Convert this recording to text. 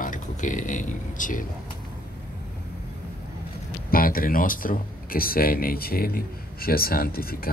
Marco che è in cielo. Padre nostro che sei nei cieli, sia santificato.